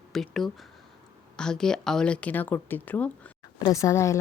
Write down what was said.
ಉಪ್ಪಿಟ್ಟು ಹಾಗೆ ಅವಲಕ್ಕಿನ ಕೊಟ್ಟಿದ್ದರು. ಪ್ರಸಾದ ಎಲ್ಲ.